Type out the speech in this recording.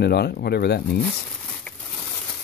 On it, whatever that means.